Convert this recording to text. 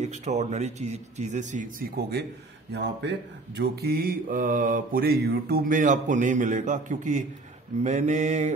Extra ordinary चीजें सीखोगे यहाँ पे, जो कि पूरे यूट्यूब में आपको नहीं मिलेगा, क्योंकि मैंने।